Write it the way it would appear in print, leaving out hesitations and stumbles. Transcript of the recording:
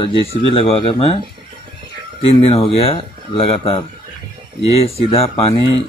JCB लगवाकर मैं 3 दिन हो गया लगातार ये सीधा पानी।